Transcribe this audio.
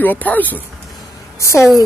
You're a person. So